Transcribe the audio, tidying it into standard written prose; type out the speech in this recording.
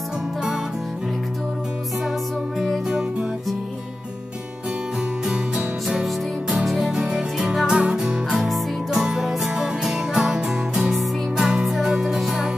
Som tá, pre ktorú sa zomrieť oplatí. Že vždy budem jediná, ak si dobre spomínam, ty si ma chcel držať.